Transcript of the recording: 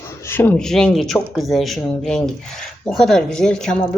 Şunun rengi çok güzel, şunun rengi. O kadar güzel ki ama.